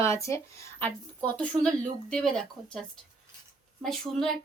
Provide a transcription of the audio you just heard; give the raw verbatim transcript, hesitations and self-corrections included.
আছে। আর কত সুন্দর লুক দেবে দেখো, জাস্ট মানে সুন্দর।